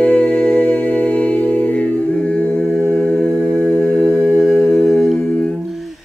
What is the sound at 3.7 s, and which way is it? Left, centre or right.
Mantra, left.